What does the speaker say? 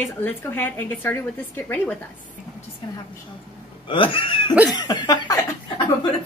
Let's go ahead and get started with this Get Ready With Us. I'm just gonna have Rochelle do it. I'm gonna put a